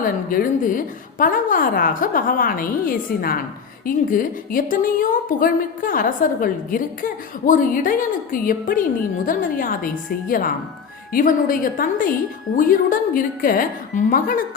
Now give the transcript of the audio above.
எழுந்து பலவாறாக பகவானை ஏசினான். இங்கு எத்தனையோ புகழ்மிக்க அரசர்கள் இருக்க ஒரு இடையனுக்கு எப்படி நீ முதல் மரியாதை செய்யலாம்? இவனுடைய தந்தை உயிருடன் இருக்க மகனுக்கு